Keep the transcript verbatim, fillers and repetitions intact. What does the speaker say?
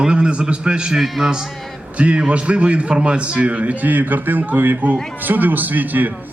Але вони забезпечують нас тією важливою інформацією і тією картинкою, яку всюди у світі.